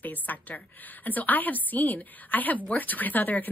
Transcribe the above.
Sector. And so I have worked with other